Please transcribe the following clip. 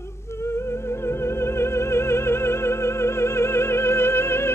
(no speech)